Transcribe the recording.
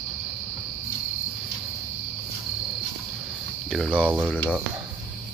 Get it all loaded up.